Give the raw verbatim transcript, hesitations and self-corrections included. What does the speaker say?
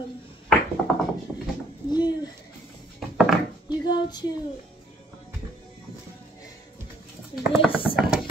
You, you go to this side.